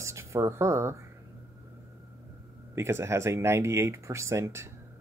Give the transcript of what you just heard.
For her, because it has a 98%